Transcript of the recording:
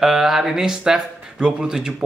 Hari ini Steph 27.